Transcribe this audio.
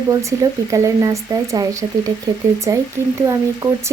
বলছিল বিকালের নাস্তায় চায়ের সাথে এটা খেতে চাই, কিন্তু আমি করছি।